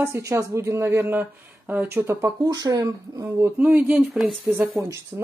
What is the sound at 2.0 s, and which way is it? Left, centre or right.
Speech, right.